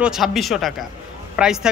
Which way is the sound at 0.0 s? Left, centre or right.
Centre.